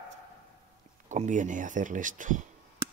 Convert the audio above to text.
Conviene hacerle esto.